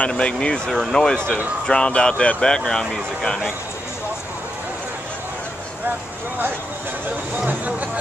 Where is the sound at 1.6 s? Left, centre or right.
Centre.